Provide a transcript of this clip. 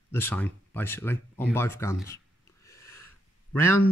The same, basically, on both guns. Round